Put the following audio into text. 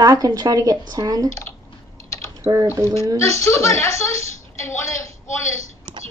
Back and try to get 10 for balloons. There's two Vanessas, and one is.